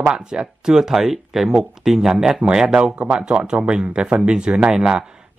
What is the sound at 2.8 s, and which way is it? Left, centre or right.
Speech, right.